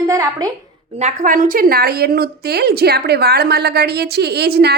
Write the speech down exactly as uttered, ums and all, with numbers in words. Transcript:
અંદર આપણે નાખવાનું છે નાળિયેરનું તેલ, જે આપણે વાળમાં લગાડીએ છીએ એ જ.